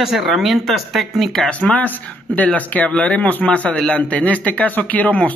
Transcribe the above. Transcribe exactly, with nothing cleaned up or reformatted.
Herramientas técnicas más de las que hablaremos más adelante. En este caso quiero mostrar.